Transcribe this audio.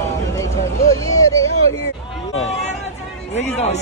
They turn, look, yeah, they out here. Niggas don't.